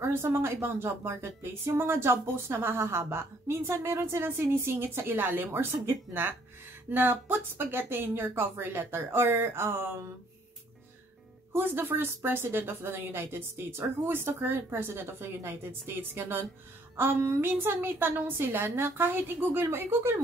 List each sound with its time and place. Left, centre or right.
0.0 s a woman's voice: right
11.5 s speech: right